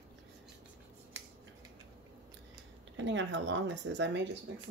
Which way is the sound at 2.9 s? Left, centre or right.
Right.